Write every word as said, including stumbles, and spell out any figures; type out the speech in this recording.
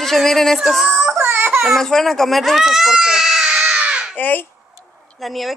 Muchachos, miren estos. Nomás fueron a comer dulces porque... ¡Ey! La nieve.